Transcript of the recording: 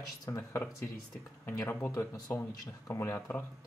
Качественных характеристик. Они работают на солнечных аккумуляторах.